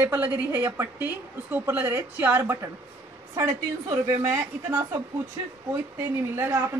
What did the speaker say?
पर लग रही है या पट्टी, उसके ऊपर लग रहे हैं 4 बटन। 350 रुपये में इतना सब कुछ कोई इतने नहीं मिलेगा।